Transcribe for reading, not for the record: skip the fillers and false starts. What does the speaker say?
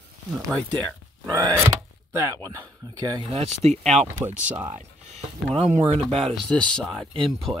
Right there. Right, that one. Okay, that's the output side. What I'm worried about is this side, input.